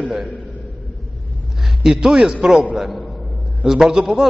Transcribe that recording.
I tu jest problem. To jest bardzo poważny.